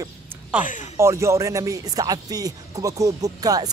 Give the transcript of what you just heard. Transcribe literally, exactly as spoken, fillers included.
Ah, all your enemy iska cafi, kuwa ku buka.